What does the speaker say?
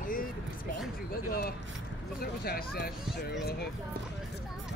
你綁住嗰個，成日成日射落去。